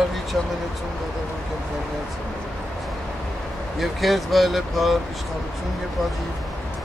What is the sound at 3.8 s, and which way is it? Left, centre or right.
Speech, centre.